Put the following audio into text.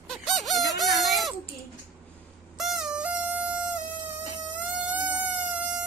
এটা আমার নানায়ের কুকি।